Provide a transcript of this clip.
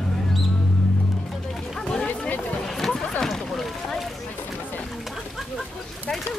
大丈夫。